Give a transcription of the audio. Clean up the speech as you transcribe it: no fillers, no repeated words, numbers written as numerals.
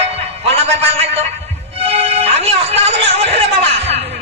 কোনো ব্যাপার নাই তো, আমি ওস্তাদ না রে বাবা।